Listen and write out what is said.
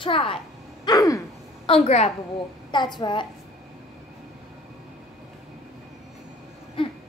Try. Ungrabbable. That's right.